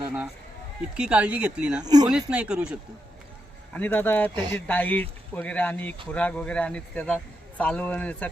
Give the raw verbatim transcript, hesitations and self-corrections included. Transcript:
ना, इतकी काळजी घेतली ना, कोणीच नाही करू शकत. आणि दादा, त्याची डाईट वगैरे आणि खुराक वगैरे आणि त्याचा चालवण्याचा.